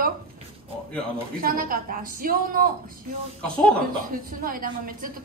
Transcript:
あ、いや、知らなかった。塩の塩。あ、そうなんだ。普通の枝豆ずっと。